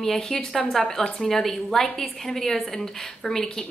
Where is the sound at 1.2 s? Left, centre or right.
Centre.